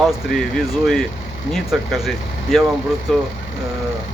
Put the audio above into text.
Австрії від Зої Ніцак, каже, я вам просто.